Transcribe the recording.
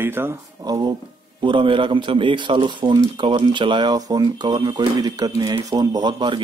था और वो पूरा मेरा कम से कम एक साल उस फ़ोन कवर ने चलाया और फ़ोन कवर में कोई भी दिक्कत नहीं आई। फ़ोन बहुत बार।